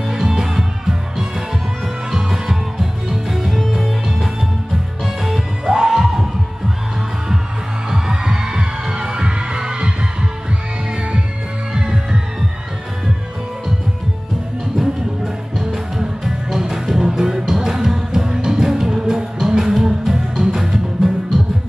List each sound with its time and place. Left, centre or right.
0.0 s music: right; by 3.9 s centre
5.0 s music: centre
7.9 s heart sounds: right
11.7 s music: right
15.5 s music: centre